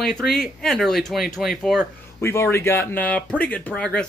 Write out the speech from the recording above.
23 and early 2024. We've already gotten pretty good progress.